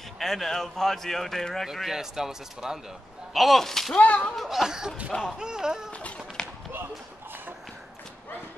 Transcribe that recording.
En el patio de Lo que recreo. estamos esperando. ¡Vamos!